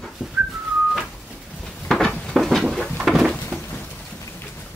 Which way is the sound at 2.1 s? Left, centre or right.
Centre.